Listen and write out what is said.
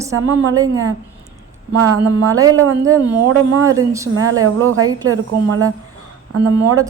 செம்ம மலைங்க. அந்த மலையில் வந்து மோடமாக இருந்துச்சு. மேலே எவ்வளோ ஹைட்டில் இருக்கும் மலை. அந்த மோடத்தை.